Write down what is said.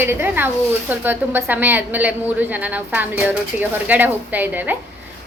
ಹೇಳಿದರೆ ನಾವು ಸ್ವಲ್ಪ ತುಂಬ ಸಮಯ ಆದಮೇಲೆ ಮೂರು ಜನ ನಾವು ಫ್ಯಾಮಿಲಿಯವರೊಟ್ಟಿಗೆ ಹೊರಗಡೆ ಹೋಗ್ತಾ ಇದ್ದೇವೆ.